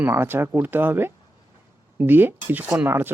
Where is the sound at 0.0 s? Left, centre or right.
Right.